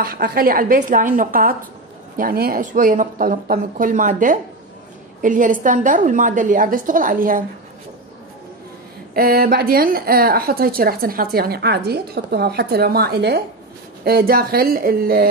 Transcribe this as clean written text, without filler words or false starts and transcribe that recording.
اخلي على ال base line نقاط، يعني شوية نقطة نقطة من كل مادة اللي هي ال standard والمادة اللي أريد اشتغل عليها. بعدين أحط هيك، راح تنحط يعني عادي تحطوها وحتى لو مائلة داخل.